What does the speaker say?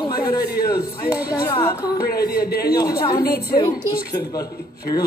My good ideas. Good job. Great idea, Daniel. Good job, me too. Just kidding, buddy. Here.